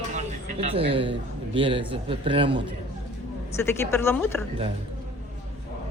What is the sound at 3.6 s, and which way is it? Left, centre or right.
Speech, centre.